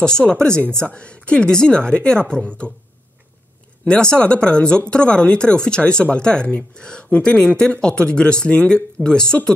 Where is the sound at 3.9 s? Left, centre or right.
Centre.